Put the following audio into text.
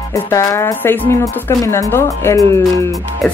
Está 6 minutos caminando.